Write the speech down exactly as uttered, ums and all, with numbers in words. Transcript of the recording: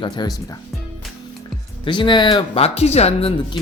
되어 있습니다. 대신에 막히지 않는 느낌.